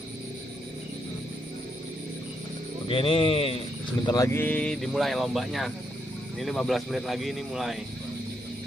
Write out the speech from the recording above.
Oke, ini sebentar lagi dimulai lombanya. Ini 15 menit lagi ini mulai.